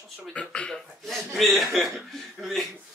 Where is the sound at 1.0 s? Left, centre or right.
Centre.